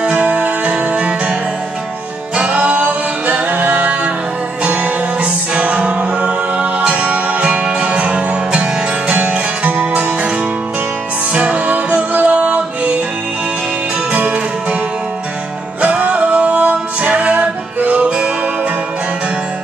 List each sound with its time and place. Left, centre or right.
0.0 s music: right
2.3 s music: right
11.3 s music: right
14.1 s music: right
15.8 s music: right